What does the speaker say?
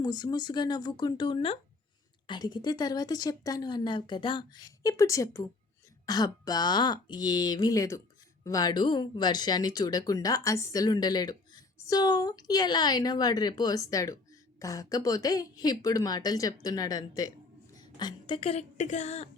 ముసిముసిగా నవ్వుకుంటూ ఉన్నా? అడిగితే తర్వాత చెప్తాను అన్నావు కదా, ఇప్పుడు చెప్పు. అబ్బా, ఏమీ లేదు. వాడు వర్షాన్ని చూడకుండా అస్సలు ఉండలేడు. సో ఎలా అయినా వాడు రేపు వస్తాడు. కాకపోతే ఇప్పుడు మాటలు చెప్తున్నాడు అంతే. అంత కరెక్ట్గా.